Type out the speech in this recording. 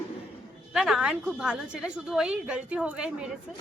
না না, আয়ন খুব ভালো ছেলে, শুধু ওই গলতি হো গয়ে মেরেছে।